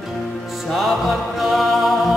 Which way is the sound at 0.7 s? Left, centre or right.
Centre.